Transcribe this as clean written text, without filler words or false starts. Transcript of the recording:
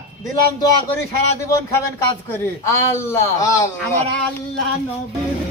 দিলাম দোয়া করি, সারা জীবন খাবেন কাজ করি। আল্লাহ। আমার আল্লাহ নবী।